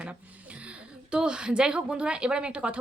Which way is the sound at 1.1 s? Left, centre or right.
Right.